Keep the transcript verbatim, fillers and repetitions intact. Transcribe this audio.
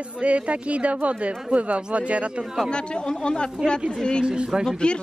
Jest taki do wody, pływał w wodzie ratunkowej. Znaczy on, on akurat, bo pierwszy